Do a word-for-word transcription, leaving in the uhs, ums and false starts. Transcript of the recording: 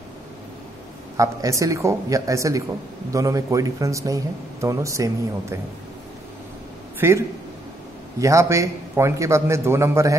आप ऐसे लिखो या ऐसे लिखो, दोनों में कोई डिफरेंस नहीं है, दोनों सेम ही होते हैं। फिर यहाँ पे पॉइंट के बाद में दो नंबर हैं।